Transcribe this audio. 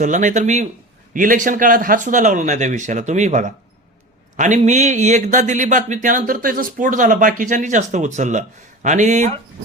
नाही तर मी इलेक्शन काळात हात सुद्धा लावला नाही त्या विषयाला, तुम्ही बघा. आणि मी एकदा दिली बातमी, त्यानंतर त्याचा स्फोट झाला, बाकीच्यांनी जास्त उचललं आणि.